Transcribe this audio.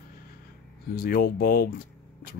There's the old bulb. It's